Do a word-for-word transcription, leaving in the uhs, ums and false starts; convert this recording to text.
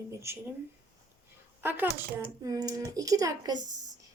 Geçelim. Arkadaşlar, iki dakika.